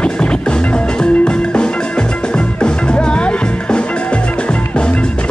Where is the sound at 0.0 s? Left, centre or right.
Left.